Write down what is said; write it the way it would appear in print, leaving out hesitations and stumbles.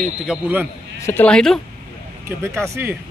3 bulan. Setelah itu? Ke Bekasi.